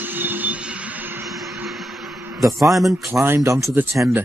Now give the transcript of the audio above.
The fireman climbed onto the tender.